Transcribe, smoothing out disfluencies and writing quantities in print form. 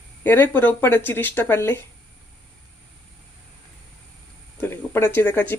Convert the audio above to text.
ಎರೆ ಪೂರ ಉಪ್ಪಡಚ್ಚಿದ ಇಷ್ಟ ಪಲ್ಲೆ. ತುಲಿ ಉಪ್ಪಡಚ್ಚಿದ ಕಜ್ಜಿ.